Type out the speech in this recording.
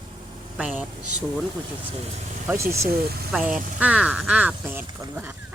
80 กูสิซื้อ ข้อยสิซื้อ 8558 เพิ่นว่า